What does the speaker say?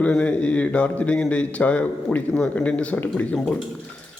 തന്നെ ഈ ഡാർജിലിങ്ങിന്റെ ഈ ചായ കുടിക്കുന്ന കണ്ടിന്യൂസായിട്ട് കുടിക്കുമ്പോൾ.